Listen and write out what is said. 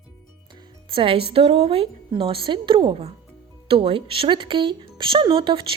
Цей здоровий носить дрова, той швидкий пшоно товче.